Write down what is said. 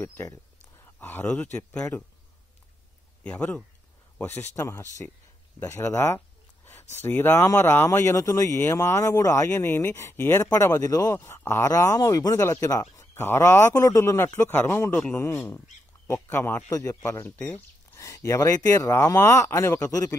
పెట్టాడు. ఆ రోజు చెప్పాడు ఎవరు? వశిష్ఠ మహర్షి. దశరథ, శ్రీరామ రామ ఎనుతును ఏ మానవుడు ఆయనేని ఏర్పడమదిలో ఆరామ విభుని తలచిన కారాకులు డొల్లునట్లు కర్మముండుర్లును. ఒక్క మాటలో చెప్పాలంటే ఎవరైతే రామా అని ఒక తూరి